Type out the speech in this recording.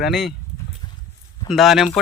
కానీ దాని.